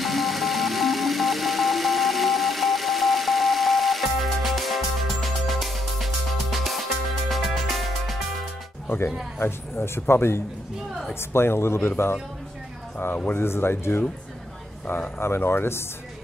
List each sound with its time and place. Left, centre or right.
0.0 s music: centre
8.8 s speech: left
13.3 s speech: left
15.1 s speech: left